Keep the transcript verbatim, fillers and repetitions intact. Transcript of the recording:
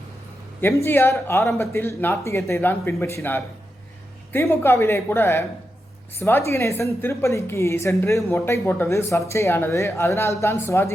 எம்ஜிஆர் ஆரம்பத்தில் நாத்திகத்தை தான் பின்பற்றினார். திமுகவிலே கூட சிவாஜி கணேசன் திருப்பதிக்கு சென்று மொட்டை போட்டது சர்ச்சையானது. அதனால்தான் சிவாஜி.